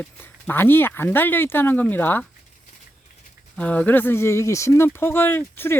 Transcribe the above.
많이 안 달려 있다는 겁니다. 그래서 이제 여기 심는 폭을 줄여.